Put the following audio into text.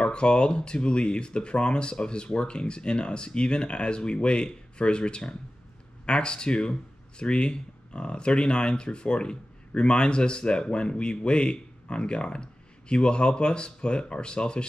Are called to believe the promise of his workings in us even as we wait for his return. Acts 2, 3, 39 through 40 reminds us that when we wait on God, he will help us put our selfish